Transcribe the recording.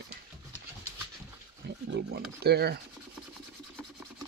A little one up there.